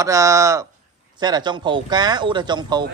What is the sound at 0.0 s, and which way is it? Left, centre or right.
Speech, centre.